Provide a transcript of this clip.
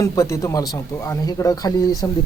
गणपती तुम्हाला सांगतो. आणि इकडं खाली समधी.